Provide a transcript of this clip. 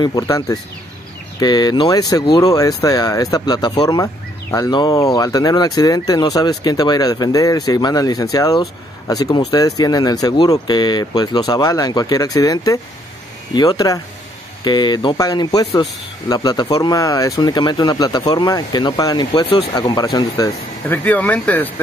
Importantes, que no es seguro esta plataforma. Al tener un accidente no sabes quién te va a ir a defender, si mandan licenciados, así como ustedes tienen el seguro que pues los avala en cualquier accidente. Y otra, que no pagan impuestos. La plataforma es únicamente una plataforma que no pagan impuestos a comparación de ustedes. Efectivamente,